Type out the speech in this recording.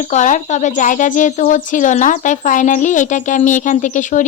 করার, তবে জায়গা যেহেতু হচ্ছিল না তাই ফাইনালি এটাকে আমি এখান থেকে সরিয়ে।